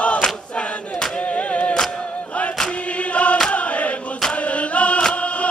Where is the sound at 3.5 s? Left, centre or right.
Left.